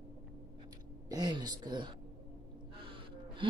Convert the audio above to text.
Dang, it's good.